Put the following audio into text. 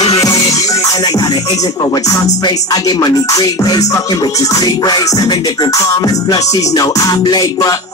And I got an engine for a trunk space. I get money three ways, fucking bitches three ways, seven different farmers, plus she's no oblate, but.